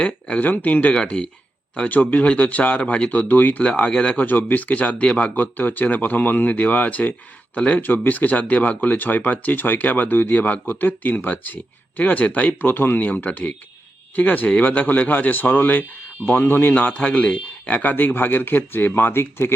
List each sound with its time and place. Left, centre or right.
0.0 s speech: centre